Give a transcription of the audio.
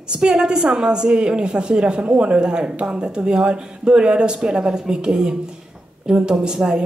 Spelat tillsammans i ungefär 4-5 år nu, det här bandet. Och vi har börjat att spela väldigt mycket runt om i Sverige.